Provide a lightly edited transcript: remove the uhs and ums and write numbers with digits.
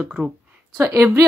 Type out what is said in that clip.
group. So every